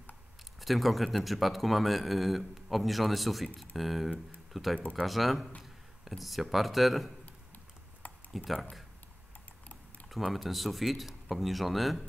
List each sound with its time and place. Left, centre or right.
0.6 s a man's voice: centre
8.0 s computer keyboard: left
10.0 s a man's voice: centre